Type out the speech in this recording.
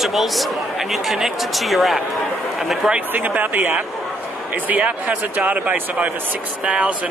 And you connect it to your app. And the great thing about the app is the app has a database of over 6,000